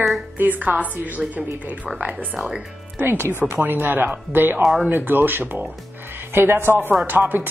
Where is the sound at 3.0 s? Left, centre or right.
Right.